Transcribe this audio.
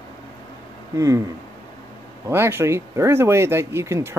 Well, actually, there is a way that you can turn